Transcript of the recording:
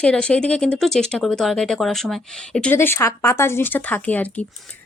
সেই দিকে কিন্তু একটু চেষ্টা করবে তরকারিটা করার সময়, একটু যদি শাক পাতা জিনিসটা থাকে আর কি।